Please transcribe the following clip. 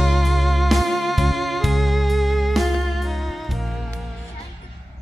(no speech)